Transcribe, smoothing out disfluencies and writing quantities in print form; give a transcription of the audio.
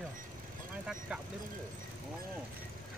Hok lain takak buleh duo. Oh.